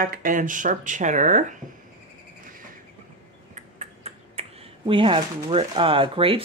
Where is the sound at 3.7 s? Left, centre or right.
Right.